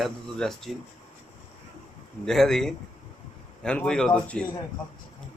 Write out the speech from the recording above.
তো যাচ্ছি, দেখা দেখি এখন কই গেল তোর চিল?